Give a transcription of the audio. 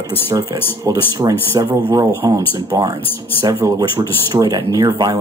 The surface, while destroying several rural homes and barns, several of which were destroyed at near violent.